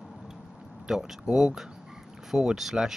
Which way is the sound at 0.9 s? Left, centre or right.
Centre.